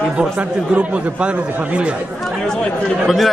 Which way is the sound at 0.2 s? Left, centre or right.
Centre.